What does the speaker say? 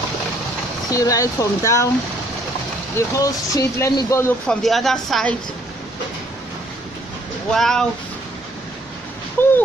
See right from down the whole street. Let me go look from the other side. Wow. Ooh.